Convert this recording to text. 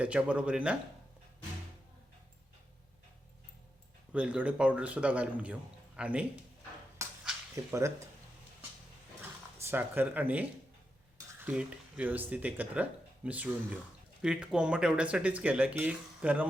त्याच्याबरोबरीनं वेलदोडे पावडरसुद्धा घालून घेऊ आणि हे परत साखर आणि पीठ व्यवस्थित एकत्र मिसळून घेऊ. पीठ कोमट एवढ्यासाठीच केलं की गरम.